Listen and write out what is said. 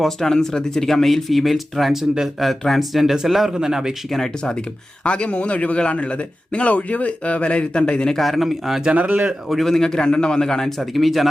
പോസ്റ്റാണെന്ന് ശ്രദ്ധിച്ചിരിക്കാം. Mail, female, transgenders എല്ലാവർക്കും തന്നെ അപേക്ഷിക്കാനായിട്ട് സാധിക്കും. ആകെ 3 ഒഴിവുകളാണുള്ളത്. നിങ്ങൾ ഒഴിവ് വിലയിരുത്തേണ്ട ഇതിന് കാരണം ജനറൽ ഒഴിവ് നിങ്ങൾക്ക് രണ്ടെണ്ണം വന്ന് കാണാൻ സാധിക്കും. ഈ ജനറൽ